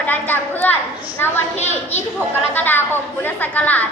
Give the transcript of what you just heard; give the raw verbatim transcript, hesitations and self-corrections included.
ดันจากเพื่อน ณ วันที่ ยี่สิบหก กรกฎาคม พุทธศักราช